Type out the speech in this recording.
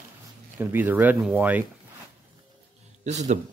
It's going to be the red and white. This is the